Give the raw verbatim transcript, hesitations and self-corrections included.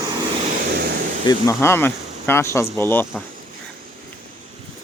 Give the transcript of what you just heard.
Під ногами каша з болота.